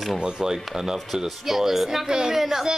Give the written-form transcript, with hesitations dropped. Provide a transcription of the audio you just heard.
Doesn't look like enough to destroy it. Not gonna be enough.